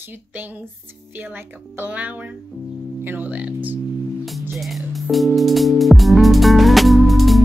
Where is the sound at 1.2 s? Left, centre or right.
Right.